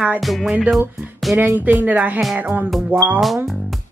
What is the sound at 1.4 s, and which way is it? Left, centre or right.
Speech, right.